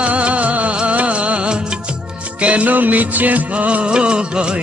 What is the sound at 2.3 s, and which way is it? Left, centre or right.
Music, right.